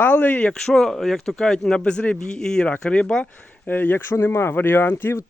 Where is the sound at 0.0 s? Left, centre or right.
Left.